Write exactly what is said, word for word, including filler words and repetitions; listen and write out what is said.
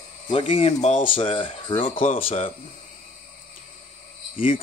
Looking in balsa real close up, you